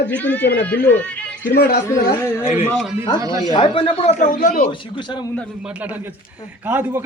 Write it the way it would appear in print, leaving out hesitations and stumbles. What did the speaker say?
GP నుంచి ఏమైనా bill తీర్మానం రాసుకున్నారా? అయిపోయినప్పుడు అట్లా వదలదు. సిగ్గు శరం ఉందా మీకు మాట్లాడడానికి? కాదు. ఒక.